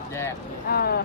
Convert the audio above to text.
แยก เออ